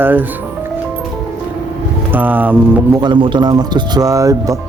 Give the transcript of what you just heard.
Guys, huwag mo kalimutan na mag-subscribe.